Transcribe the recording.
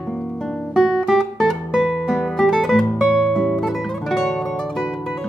(no speech)